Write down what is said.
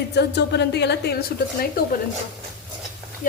जोपर्यंत याला तेल सुटत नाही तोपर्यंत.